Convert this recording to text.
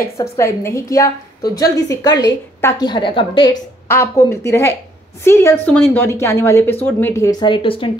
Subscribe नहीं किया तो जल्दी से कर ले ताकि हर एक अपडेट्स आपको मिलती रहे। सीरियल सुमन इंदौरी के आने वाले एपिसोड में ढेर सारे ट्विस्ट एंड।